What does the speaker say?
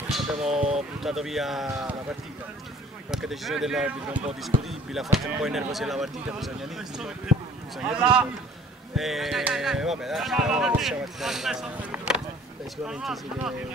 Abbiamo buttato via la partita, qualche decisione dell'arbitro un po' discutibile, ha fatto un po' innervosire la partita, bisogna dirlo. E vabbè, dai, speriamo la prossima partita. Beh, sicuramente siete